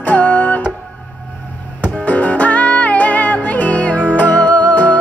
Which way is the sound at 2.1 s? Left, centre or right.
Left.